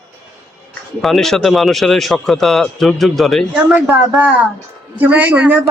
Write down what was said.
পানির সাথে মানুষের এই সখ্যতা যুগ যুগ ধরে। আমার বাবা যেমন সোনা।